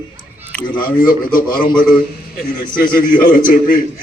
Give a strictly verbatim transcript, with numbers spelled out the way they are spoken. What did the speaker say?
ఇక నా మీద పెద్ద భారం పడ్డది, నేను ఎక్స్టెన్షన్ ఇవ్వాలని చెప్పి.